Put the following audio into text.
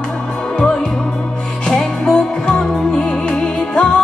행복합니다.